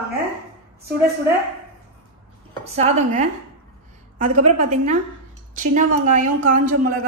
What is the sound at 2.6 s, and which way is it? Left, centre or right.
Speech, centre.